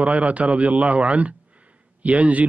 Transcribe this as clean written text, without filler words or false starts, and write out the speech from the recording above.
هريرة رضي الله عنه: ينزل.